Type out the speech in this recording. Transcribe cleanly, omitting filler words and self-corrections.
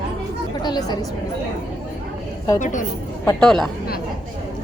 ಪಟೋಲ saris madam. ಹೌದು, ಪಟೋಲ.